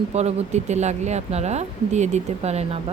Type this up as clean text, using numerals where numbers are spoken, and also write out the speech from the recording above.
পরবর্তীতে লাগলে আপনারা দিয়ে দিতে পারেন আবার।